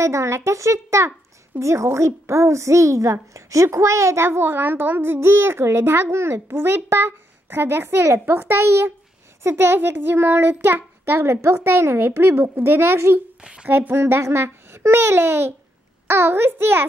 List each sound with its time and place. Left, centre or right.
0.0 s a child's voice: right
4.5 s a woman's voice: right
5.2 s a woman's voice: right
9.8 s a woman's voice: right
13.4 s speech: centre
13.9 s a child's voice: right